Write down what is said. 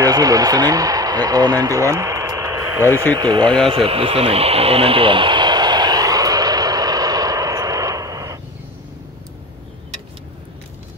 Zulu listening, AO91. YC2 YZ listening, AO91.